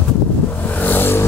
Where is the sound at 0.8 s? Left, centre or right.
Left.